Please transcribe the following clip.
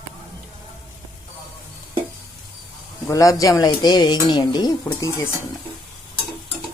గులాబ్ జాములు అయితే వేగినాయండి. ఇప్పుడు తీసేసుకుందాం.